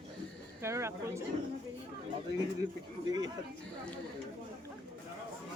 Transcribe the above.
কেন রাগ করছে?